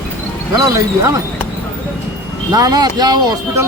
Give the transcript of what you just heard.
ચલો લઈ ગયા. હા ને, ના ના, ત્યાં હોસ્પિટલ.